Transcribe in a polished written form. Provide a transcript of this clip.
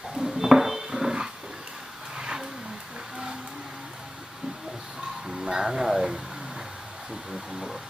Má rồi.